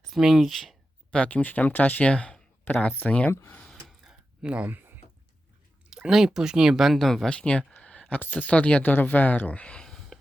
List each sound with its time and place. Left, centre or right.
0.2 s speech: centre
1.1 s speech: left
2.7 s speech: left
3.1 s speech: left
4.0 s a sound: centre; by 4.9 s right
5.9 s speech: centre
7.3 s speech: centre
7.8 s a sound: centre
8.1 s speech: left
10.1 s a sound: centre